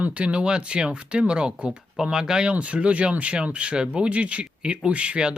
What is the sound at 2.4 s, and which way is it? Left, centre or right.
Speech, right.